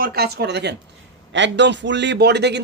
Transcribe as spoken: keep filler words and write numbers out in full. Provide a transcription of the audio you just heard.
কাজ করা দেখেন, একদম ফুললি বডিতে কিন্তু।